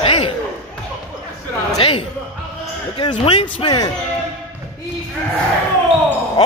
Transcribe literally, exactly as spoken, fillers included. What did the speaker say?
Damn. Damn. Look at his wingspan.